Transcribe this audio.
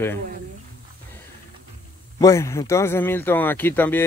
Sí. Bueno, entonces Milton, aquí también.